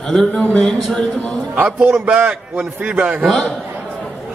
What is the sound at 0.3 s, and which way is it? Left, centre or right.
Speech, left.